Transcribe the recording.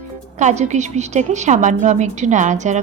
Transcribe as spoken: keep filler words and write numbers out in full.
কাজু কিশমিশটাকে সামান্য আমি একটু নাড়াচাড়া।